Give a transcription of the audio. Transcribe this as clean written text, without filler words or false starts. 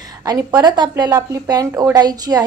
आणि परत आपल्याला आपली पॅन्ट ओढायची आहे.